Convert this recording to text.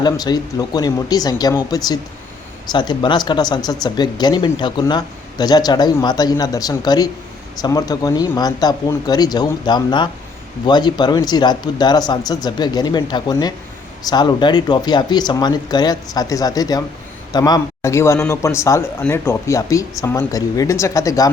આલમ સહિત લોકોની મોટી સંખ્યામાં ઉપસ્થિત સાથે બનાસકાંઠા સાંસદ સભ્ય ગેનીબેન ઠાકોરના ધજા ચડાવી માતાજીના દર્શન કરી સમર્થકોની માનતા પૂર્ણ કરી. જહુ ધામના ભુવાજી પ્રવીણસિંહ રાજપૂત દ્વારા સાંસદ સભ્ય ગેનીબેન ઠાકોરને શાલ ઉઢાડી, ટ્રોફી આપી સન્માનિત કર્યા. સાથે સાથે ત્યાં તમામ આગેવાનોનો પણ શાલ અને ટ્રોફી આપી સન્માન કર્યું. વેડંચા ખાતે ગામ.